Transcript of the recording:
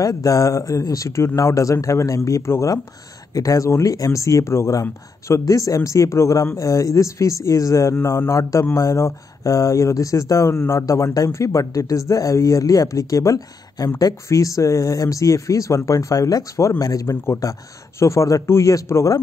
The institute now doesn't have an MBA program, it has only MCA program. So this MCA program, this fees is not the this is the not the one time fee, but it is the yearly applicable MTech fees, MCA fees 1.5 lakhs for management quota. So for the 2 years program,